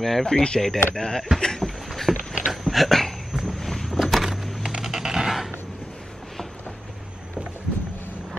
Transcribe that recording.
Man. Appreciate that, dog.